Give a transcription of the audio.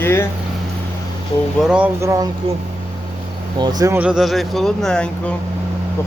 Повбирав зранку. О, цим уже навіть і холодненько.